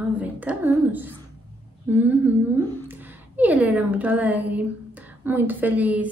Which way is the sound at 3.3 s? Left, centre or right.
Centre.